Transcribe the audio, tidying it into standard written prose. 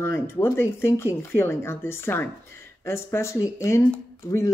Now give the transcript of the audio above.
What they thinking, feeling at this time, especially in